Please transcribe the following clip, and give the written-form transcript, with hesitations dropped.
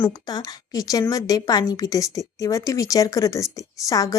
मुक्ता किचनमध्ये पाणी पित असते तेव्हा ती विचार करत असते, सागर.